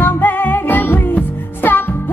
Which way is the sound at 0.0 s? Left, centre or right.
Left.